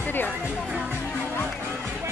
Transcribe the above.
Video.